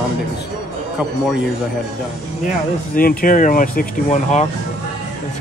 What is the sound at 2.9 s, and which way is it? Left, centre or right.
Speech, left.